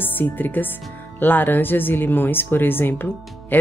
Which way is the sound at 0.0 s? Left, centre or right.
Left.